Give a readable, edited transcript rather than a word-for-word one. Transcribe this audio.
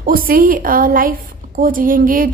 उसी लाइफ को जिएंगे।